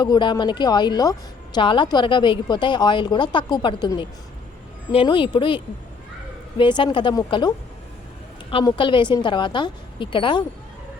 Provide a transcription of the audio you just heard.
కూడా మనకి ఆయిల్లో చాలా త్వరగా వేగిపోతాయి, ఆయిల్ కూడా తక్కువ పడుతుంది. నేను ఇప్పుడు వేసాను కదా ముక్కలు, ఆ ముక్కలు వేసిన తర్వాత ఇక్కడ.